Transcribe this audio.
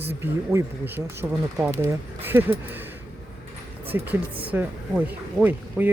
Ой Боже, що воно падає. Це кільце. Ой, ой, ой.